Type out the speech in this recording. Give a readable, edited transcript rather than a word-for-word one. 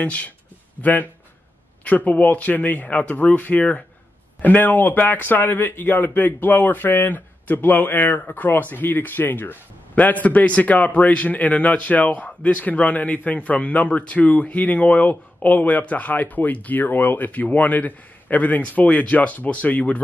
Inch vent triple wall chimney out the roof here. And then on the back side of it, you got a big blower fan to blow air across the heat exchanger. That's the basic operation in a nutshell. This can run anything from number 2 heating oil all the way up to Hypoid gear oil if you wanted. Everything's fully adjustable, so you would